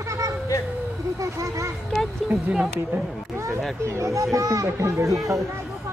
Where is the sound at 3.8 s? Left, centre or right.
Right.